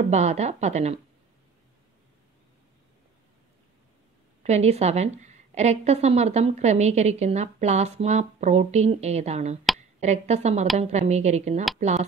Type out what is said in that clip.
നിർബാധ പതനം. 27. രക്തസമ്മർദ്ദം ക്രമീകരിക്കുന്ന plasma protein ഏതാണ്? രക്തസമ്മർദ്ദം ക്രമീകരിക്കുന്ന